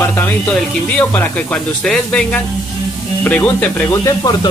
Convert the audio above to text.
Departamento del Quindío, para que cuando ustedes vengan, pregunten por